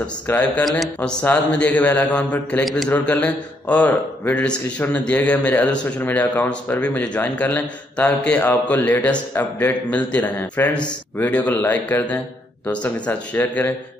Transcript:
Subscribe कर लें और साथ में दिए गए बेल आइकॉन पर क्लिक भी जरूर कर लें और वीडियो डिस्क्रिप्शन में दिए गए मेरे other social media accounts पर भी मुझे ज्वाइन कर लें ताकि आपको लेटेस्ट अपडेट मिलती रहें। फ्रेंड्स, वीडियो को लाइक कर दें, दोस्तों के साथ शेयर करें।